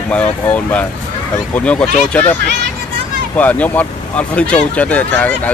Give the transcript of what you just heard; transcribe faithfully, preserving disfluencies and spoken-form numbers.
ម៉ែបងប្អូនបាទហើយប្រពន្ធខ្ញុំក៏ចូលចិត្តដែរបាទខ្ញុំអត់អត់សូវចូលចិត្តទេឆាក្តៅ។